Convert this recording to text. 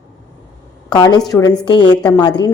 College ஸ்டூடெண்ட்ஸ்க்கே ஏற்ற மாதிரி.